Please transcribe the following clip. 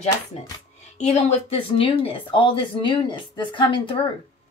Adjustments. Even with this newness, all this newness that's coming through.